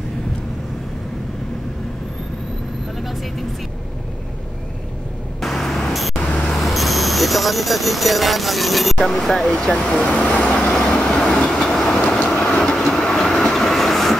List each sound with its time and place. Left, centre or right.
5.4 s vehicle: centre
6.6 s speech: centre; by 10.5 s left
10.5 s train: centre
11.6 s train: centre
12.4 s vehicle: centre
12.8 s train: centre